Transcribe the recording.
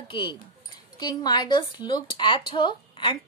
Again. King Midas looked at her and